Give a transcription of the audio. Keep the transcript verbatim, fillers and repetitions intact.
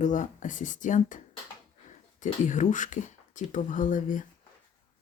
Была ассистент, те игрушки типа в голове.